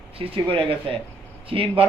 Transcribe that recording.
সৃষ্টি করে গেছে। চীন ভারত।